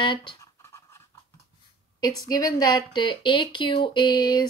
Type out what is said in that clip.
It's given that AQ is